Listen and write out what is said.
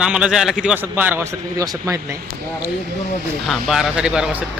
आम्हाला जायला किती वाजतात, 12 वाजतात, किती वाजतात माहीत नाही. 12, 1, 2 वाजले. हां, 12, 12:30 वाजतात.